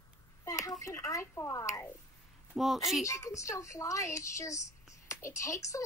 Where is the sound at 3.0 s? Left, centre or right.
Left.